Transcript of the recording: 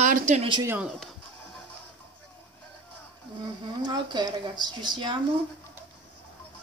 Parte, noi ci vediamo dopo. Ok ragazzi, ci siamo.